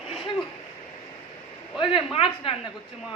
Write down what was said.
ওই যে মাছ রান্না করছে, মাছ।